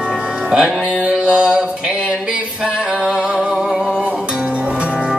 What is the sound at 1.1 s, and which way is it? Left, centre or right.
Mantra, right.